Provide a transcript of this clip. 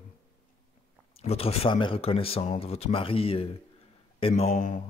Votre femme est reconnaissante, votre mari est aimant.